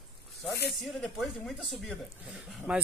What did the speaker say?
Só descida depois de muita subida. Mas